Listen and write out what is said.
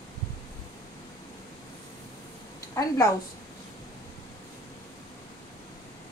And blouse.